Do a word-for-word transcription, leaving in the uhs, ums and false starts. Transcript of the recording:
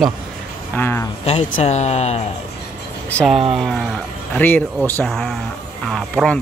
No, ah, kahit sa sa rear o sa uh, front.